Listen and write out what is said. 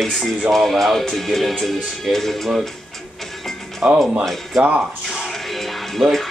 Takes these all out to get into the skater look. Oh my gosh. Look.